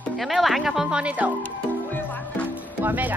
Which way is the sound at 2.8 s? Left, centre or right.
Right.